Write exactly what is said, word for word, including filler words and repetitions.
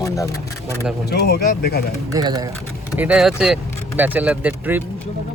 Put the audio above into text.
মন্দারমণি। जो होगा देखा जाए। দেখা যায়। এটাই হচ্ছে ব্যাচেলারদের ট্রিপ।